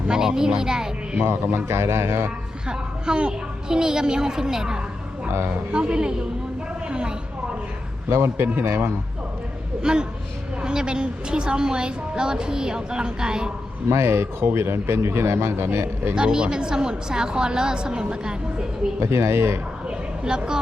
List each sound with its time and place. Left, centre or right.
0.1 s a woman's voice: centre
1.2 s speech: right
2.6 s a woman's voice: right
6.8 s vehicle: right
9.8 s a woman's voice: centre
13.8 s speech: right
16.1 s a woman's voice: right
19.0 s speech: right
19.9 s a sound: right